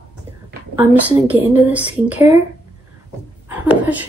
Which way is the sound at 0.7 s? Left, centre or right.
Centre.